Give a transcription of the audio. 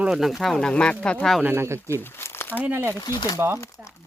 โลดนางเฒ่านางมักเฒ่าๆ นั่นนางก็กิน เอาให้นั่นแหละก็จี้เป็นบ่